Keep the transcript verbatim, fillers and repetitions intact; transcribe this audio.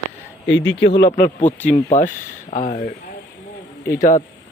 এইদিকে হলো আপনার পশ্চিম পাশ, আর এটা।